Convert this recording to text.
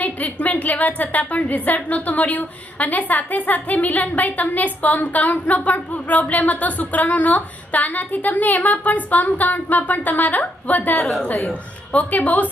Treatment લેવા છતાં પણ રિઝલ્ટ નહોતું મળ્યું અને સાથે સાથે મિલનભાઈ, તમને સ્પર્મ કાઉન્ટનો પણ પ્રોબ્લેમ હતો, શુક્રાણુનો, તો આનાથી તમને એમાં પણ સ્પર્મ કાઉન્ટમાં પણ તમારો વધારો થયો. ઓકે, બહુ.